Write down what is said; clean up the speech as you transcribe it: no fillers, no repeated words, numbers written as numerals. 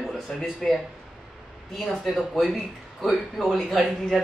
बोला सर्विस पे है। 3 हफ्ते तो कोई भी वाली गाड़ी नहीं जाती।